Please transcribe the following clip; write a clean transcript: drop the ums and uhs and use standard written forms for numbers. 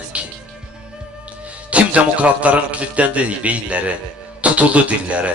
Sanki. Tüm demokratların kilitlendi beyinleri, tutuldu dilleri.